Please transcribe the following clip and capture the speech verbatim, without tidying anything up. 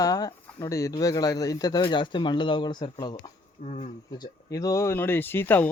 ನೋಡಿ, ಇರುವೆಗಳಾಗಿರ್ತವೆ, ಇಂಥವೇ ಜಾಸ್ತಿ ಮಂಡಲದವುಗಳು ಸೇರ್ಕೊಳ್ಳೋದು. ಹ್ಮ್ ನಿಜ. ಇದು ನೋಡಿ, ಶೀತ.